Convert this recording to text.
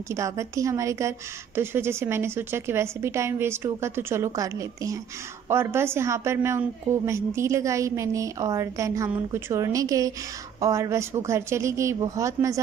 की दावत थी हमारे घर, तो इस वजह से मैंने सोचा कि वैसे भी टाइम वेस्ट होगा तो चलो कर लेते हैं। और बस यहाँ पर मैं उनको मेहंदी लगाई मैंने और then हम उनको छोड़ने गए और बस वो घर चली गई। बहुत मज़ा।